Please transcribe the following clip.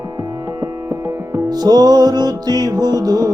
ಸೋರುತಿಹುದು.